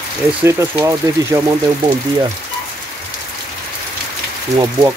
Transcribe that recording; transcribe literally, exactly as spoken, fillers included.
É isso aí, pessoal. Desde já manda aí um bom dia. Uma boa.